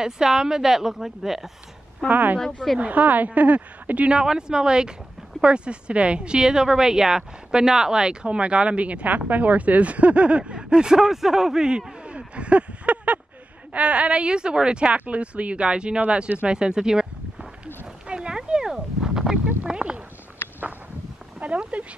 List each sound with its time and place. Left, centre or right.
0.0 s a woman's voice: centre
2.0 s a woman's voice: right
2.3 s speech: centre
2.8 s a woman's voice: right
4.2 s a woman's voice: centre
12.0 s a sound: right
13.7 s a woman's voice: right
16.5 s a sound: centre
19.7 s speech: centre
21.4 s speech: right